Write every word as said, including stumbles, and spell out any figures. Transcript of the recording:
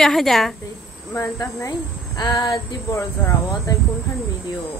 Haida man taknai a dibor jorao tai kun phan video.